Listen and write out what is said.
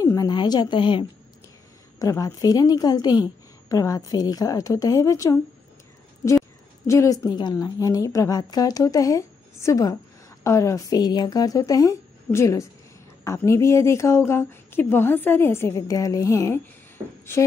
मनाया जाता है। प्रभात फेरियाँ निकालते हैं। प्रभात फेरी का अर्थ होता है बच्चों जुलूस निकालना, यानी प्रभात का अर्थ होता है सुबह और फेरिया का अर्थ होता है जुलूस। आपने भी यह देखा होगा कि बहुत सारे ऐसे विद्यालय हैं।